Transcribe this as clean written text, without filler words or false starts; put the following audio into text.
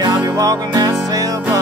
I'll be walking that cell block.